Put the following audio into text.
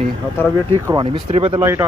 और थारा भी ठीक करवानी मिस्त्री पे तो लाइट।